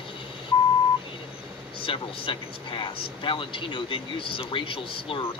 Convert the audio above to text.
Several seconds pass. Valentino then uses a racial slur.